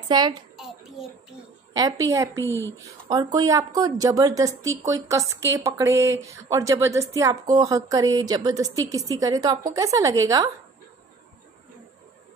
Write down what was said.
Sad? Happy happy. Happy happy. और कोई आपको जबरदस्ती कोई कस के पकड़े और जबरदस्ती आपको हग करे, जबरदस्ती किसी करे तो आपको कैसा लगेगा?